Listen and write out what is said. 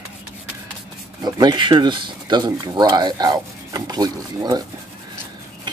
But make sure this doesn't dry out completely. You want to